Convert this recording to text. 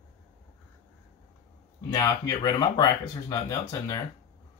Now I can get rid of my brackets. There's nothing else in there.